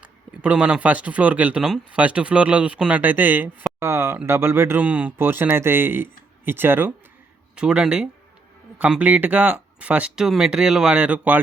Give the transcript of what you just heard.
ఇప్పుడు మనం ఫస్ట్ ఫ్లోర్కి వెళ్తున్నాం. ఫస్ట్ ఫ్లోర్లో చూసుకున్నట్టయితే double bedroom portion అయితే ఇచ్చారు. చూడండి, కంప్లీట్గా ఫస్ట్ మెటీరియల్ వాడారు. క్వాలిటీ.